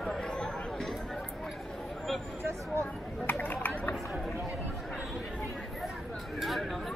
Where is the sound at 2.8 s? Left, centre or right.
Left.